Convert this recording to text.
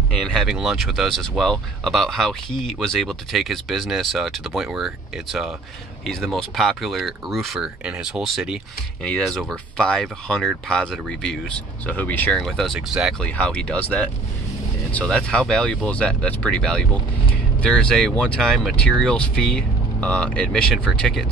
And having lunch with us as well about how he was able to take his business to the point where he's the most popular roofer in his whole city, and he has over 500 positive reviews. So he'll be sharing with us exactly how he does that. And so that's how valuable is that? That's pretty valuable. There's a one-time materials fee, admission for tickets.